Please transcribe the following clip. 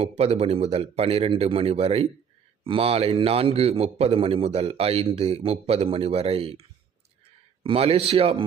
30 மணி முதல் 12 மணி வரை, மாலை 4:30 மணி முதல் 5:30 மணி வரை. மலேசியா.